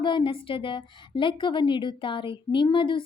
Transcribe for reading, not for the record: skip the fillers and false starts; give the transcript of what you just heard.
ನಷ್ಟದ ಲೆಕ್ಕವನ್ನಿಡುತ್ತಾರೆ. ನಿಮ್ಮದು.